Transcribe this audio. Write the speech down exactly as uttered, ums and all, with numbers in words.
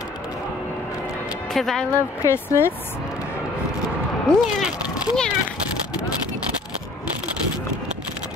'Cause I love Christmas. Yeah, yeah.